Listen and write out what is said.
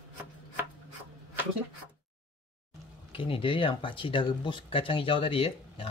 Terus ni. Okey, ni dia yang pakcik dah rebus kacang hijau tadi ya.